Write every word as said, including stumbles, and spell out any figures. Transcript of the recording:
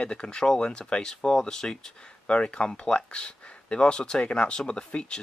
The control interface for the suit very complex. They've also taken out some of the features.